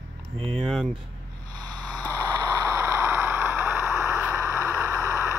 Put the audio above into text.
And